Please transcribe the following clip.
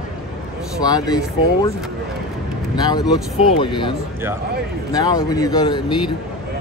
Slide these forward. Now it looks full again. Yeah. Now when you go to need